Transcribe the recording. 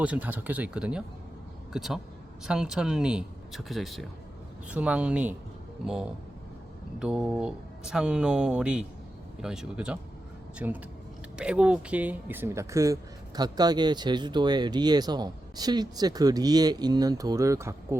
지금 다 적혀져 있거든요. 그쵸? 상천리 적혀져 있어요. 수망리, 뭐 상노리 이런 식으로, 그죠? 지금 빼곡히 있습니다. 그 각각의 제주도의 리에서 실제 그 리에 있는 돌을 갖고